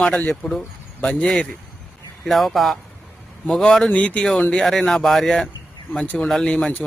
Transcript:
మాటలు చెప్పుడు బంద్ చేయరు. ఇక్కడ ఒక మగవాడు నీతిగా ఉండి, అరే నా భార్య మంచిగా ఉండాలి, నీ మంచిగా.